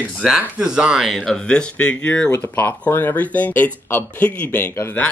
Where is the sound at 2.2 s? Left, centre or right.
Left.